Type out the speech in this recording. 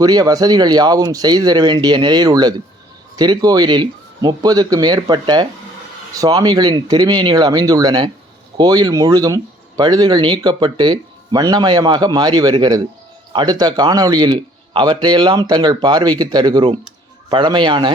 உரிய வசதிகள் யாவும் செய்து தர வேண்டிய நிலையில் உள்ளது. திருக்கோயிலில் 30க்கு மேற்பட்ட சுவாமிகளின் திருமேனிகள் அமைந்துள்ளன. கோயில் முழுதும் பழுதுகள் நீக்கப்பட்டு வண்ணமயமாக மாறி வருகிறது. அடுத்த காணொளியில் அவற்றையெல்லாம் தங்கள் பார்வைக்கு தருகிறோம். பழமையான.